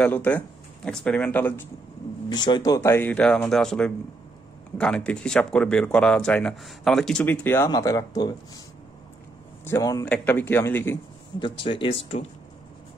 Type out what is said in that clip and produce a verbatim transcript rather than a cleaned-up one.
ভ্যালুতে এক্সপেরিমেন্টাল বিষয় তো, তাই এটা আমাদের আসলে গাণিতিক হিসাব করে বের করা যায় না। আমাদের কিছু বিক্রিয়া মাথায় রাখতে হবে। যেমন একটা বিক্রিয়া আমি লিখি, এটা হচ্ছে এস টু।